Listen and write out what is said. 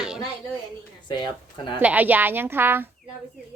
ได้เลยอันนี้นะ แซ่บขนาด และเอายายังทา เราไปซื้อ